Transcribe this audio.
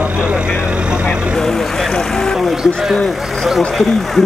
Ale kdo jste ostrý.